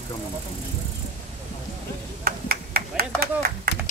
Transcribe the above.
Боец готов.